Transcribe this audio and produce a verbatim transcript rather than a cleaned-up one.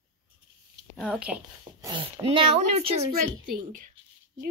Okay. Now New What's this Jersey. Red thing?